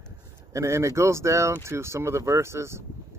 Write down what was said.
And it goes down to some of the verses.